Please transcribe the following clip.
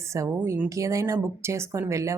ఇంకేదైనా బుక్ చేసుకొని వెళ్ళే.